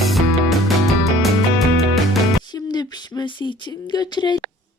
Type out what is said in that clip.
Şimdi pişmesi için götürelim.